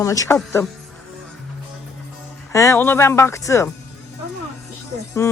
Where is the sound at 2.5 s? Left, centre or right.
Centre.